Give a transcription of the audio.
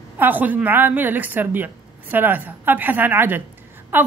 آخذ معامل ال x تربيع 3، أبحث عن عدد.